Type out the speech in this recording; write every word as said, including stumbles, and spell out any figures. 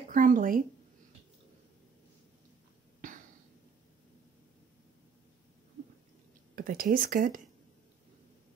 Crumbly, but they taste good.